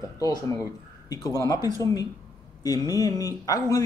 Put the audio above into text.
Todos somos egoístas. Y como nada más pienso en mí, en mí, en mí, hago un